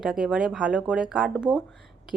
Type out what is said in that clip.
এটাকে এবারে ভালো করে কাটবো।